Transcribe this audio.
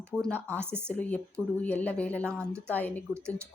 సంపూర్ణ ఆశీస్సులు ఎప్పుడూ ఎల్లవేళలా అందుతాయని గుర్తుంచుకో.